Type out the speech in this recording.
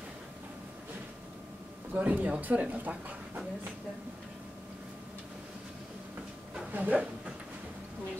Gore im je otvoreno, tako? Jeste. Dobro.